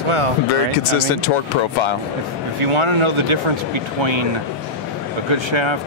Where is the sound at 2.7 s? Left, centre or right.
Right.